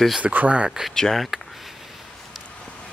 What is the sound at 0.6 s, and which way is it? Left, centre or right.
Speech, centre.